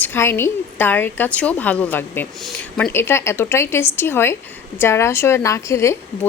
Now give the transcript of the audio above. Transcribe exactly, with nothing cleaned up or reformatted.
খায়নি তার কাছেও ভালো লাগবে। মানে এটা এতটাই টেস্টি হয়, যারা আসলে না খেলে।